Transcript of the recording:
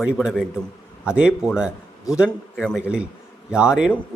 வழிபட வேண்டும். அதே போல புதன் கிழமைகளில் யாரேனும்.